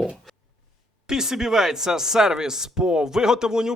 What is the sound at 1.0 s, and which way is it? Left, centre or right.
Speech, centre.